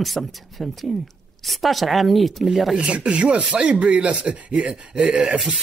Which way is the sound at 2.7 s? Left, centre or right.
Right.